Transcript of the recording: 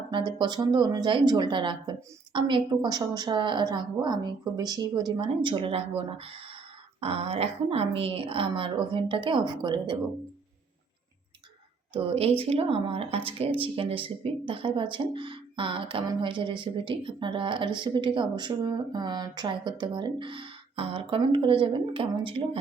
আপনাদের পছন্দ অনুযায়ী ঝোলটা রাখবেন। আমি একটু কষা কষা রাখবো, আমি খুব বেশি পরিমাণে ঝোলে রাখবো না। আর এখন আমি আমার ওভেনটাকে অফ করে দেব। তো এই ছিল আমার আজকে চিকেন রেসিপি। দেখাই পাচ্ছেন কেমন হয়েছে রেসিপিটি। আপনারা রেসিপিটিকে অবশ্যই ট্রাই করতে পারেন আর কমেন্ট করে যাবেন কেমন ছিল।